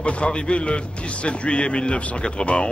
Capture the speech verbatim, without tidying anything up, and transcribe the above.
Votre arrivée le dix-sept juillet mille neuf cent quatre-vingt-onze.